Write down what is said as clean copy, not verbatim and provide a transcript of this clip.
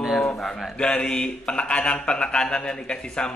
Bener banget. Dari penekanan-penekanan yang dikasih sama